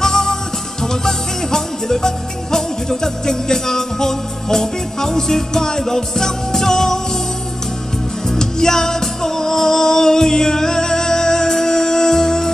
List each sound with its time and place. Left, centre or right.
0.0 s music: centre
8.3 s music: centre